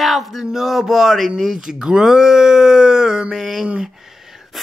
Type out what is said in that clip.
Nobody needs your grooming.